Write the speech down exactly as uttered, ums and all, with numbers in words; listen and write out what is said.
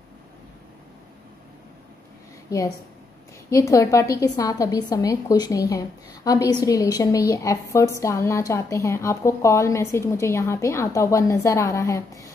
Yes, ये third party के साथ अभी समय खुश नहीं है। अब इस रिलेशन में ये एफर्ट्स डालना चाहते हैं। आपको कॉल मैसेज मुझे यहाँ पे आता हुआ नज़र आ रहा है।